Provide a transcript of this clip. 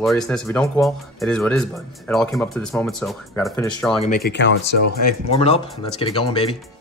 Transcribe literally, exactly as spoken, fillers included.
Gloriousness. If we don't, well, it is what it is, but it all came up to this moment, so we gotta finish strong and make it count. So, hey, warm it up and let's get it going, baby.